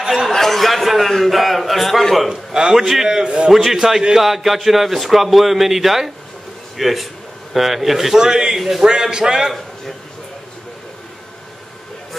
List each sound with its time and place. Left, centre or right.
0.3 s a man's voice: centre
2.2 s a man's voice: centre
8.2 s a man's voice: centre
8.5 s a man's voice: centre
8.8 s a man's voice: centre